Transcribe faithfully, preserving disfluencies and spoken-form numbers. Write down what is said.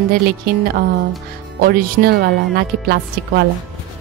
है, लेकिन ओरिजिनल वाला, ना कि प्लास्टिक वाला।